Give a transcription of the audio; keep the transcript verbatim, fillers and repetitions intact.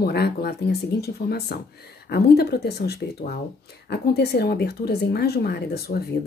Oráculo, ela tem a seguinte informação. Há muita proteção espiritual, acontecerão aberturas em mais de uma área da sua vida.